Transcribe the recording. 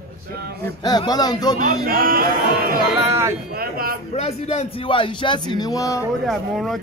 Ẹ gbọ́dọ̀ ń tóbi. Pírẹsidẹ́ǹtì wa iṣẹ́ sì ni wọ́n. Kódà mo rántí.